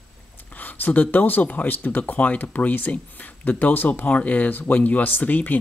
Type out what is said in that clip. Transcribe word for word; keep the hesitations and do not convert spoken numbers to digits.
So the dorsal part is do the quiet breathing. The dorsal part is when you are sleeping.